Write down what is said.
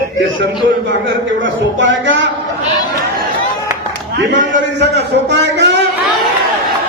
ते संतोष बांगर तेवढा सोपा आहे का? इमानदारीने सांगा, सोपा आहे का?